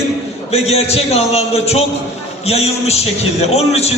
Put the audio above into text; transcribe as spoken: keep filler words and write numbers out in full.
Ve gerçek anlamda çok yayılmış şekilde. Onun için